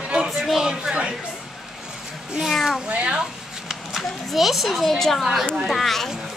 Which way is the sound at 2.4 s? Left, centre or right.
Centre.